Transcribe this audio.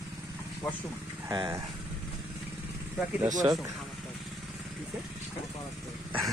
Washroom. হ্যাঁ। দর্শক। প্রাকৃতিক ওয়াশরুম।